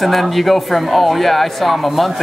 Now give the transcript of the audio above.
And then you go from, oh yeah, I saw him a month